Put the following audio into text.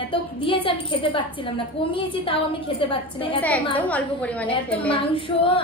এত দিয়েছে আমি খেতে পাচ্ছিলাম না, কমিয়েছি তাও আমি খেতে পাচ্ছি না, একদম অল্প পরিমাণে এত মাংস।